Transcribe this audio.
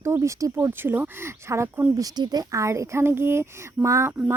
বৃষ্টি পড়ছিল সারাক্ষণ বৃষ্টিতে। আর এখানে গিয়ে মা।